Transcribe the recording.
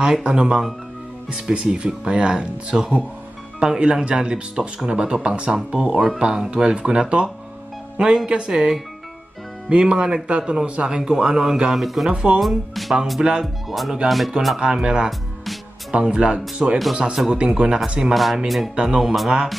Kahit anumang specific pa yan. So, pang ilang John Libs Talks ko na ba to? Pang 10 or pang 12 ko na to? Ngayon kasi, may mga nagtatanong sa akin kung ano ang gamit ko na phone, pang vlog, kung ano gamit ko na camera, pang vlog. So, ito sasagutin ko na kasi marami nagtanong, mga